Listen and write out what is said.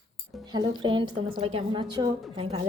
Hello friends, তোমরা সবাই কেমন আছো? আমি ভালো।